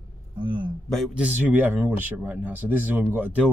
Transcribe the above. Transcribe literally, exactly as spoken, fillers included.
Mm. But this is who we have in rulership right now. So this is what we've got to deal